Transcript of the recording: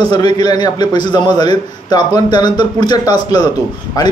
सर्वे केले आणि आपले पैसे जमा झालेत, तर आपण त्यानंतर पुढच्या टास्कला जातो आणि.